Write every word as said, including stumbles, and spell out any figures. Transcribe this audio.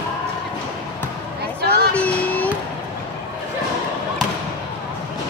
Nice one, B.